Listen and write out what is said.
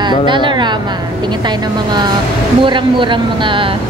Dollarama. Tingin tayo ng mga murang-murang mga